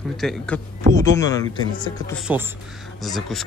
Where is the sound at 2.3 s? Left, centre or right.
Centre.